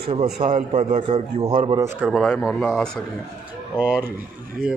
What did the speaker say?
वसाइल पैदा कर कि वो हर बरस करबलाए मौला आ सकें और ये।